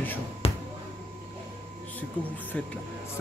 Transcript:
Ce que vous faites là,